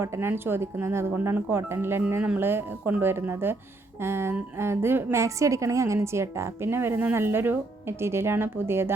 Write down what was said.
കോട്ടനാണ് ചോദിക്കുന്നത്. അതുകൊണ്ടാണ് കോട്ടണിൽ തന്നെ നമ്മൾ കൊണ്ടുവരുന്നത്. ഇത് മാക്സി അടിക്കണമെങ്കിൽ അങ്ങനെ ചെയ്യട്ടാ. പിന്നെ വരുന്ന നല്ലൊരു മെറ്റീരിയലാണ്, പുതിയതാണ്.